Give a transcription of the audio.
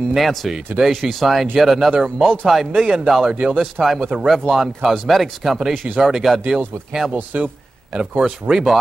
Nancy. Today she signed yet another multi-million-dollar deal, this time with a Revlon Cosmetics company. She's already got deals with Campbell Soup and, of course, Reebok.